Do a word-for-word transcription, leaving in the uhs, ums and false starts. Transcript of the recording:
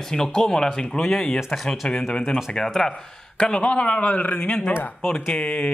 Sino cómo las incluye, y este G ocho evidentemente no se queda atrás. Carlos, vamos a hablar ahora del rendimiento, Venga. Porque...